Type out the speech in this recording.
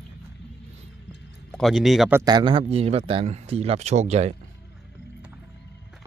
ก็ยินดีกับป้าแตนนะครับ ยินดีป้าแตนที่รับโชคใหญ่